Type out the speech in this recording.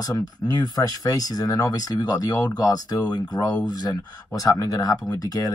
Some new fresh faces, and then obviously we got the old guard still in Groves and what's happening going to happen with De Gea.